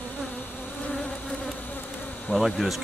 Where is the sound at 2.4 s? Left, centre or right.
Centre.